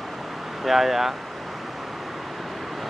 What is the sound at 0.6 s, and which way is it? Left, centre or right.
Speech, centre.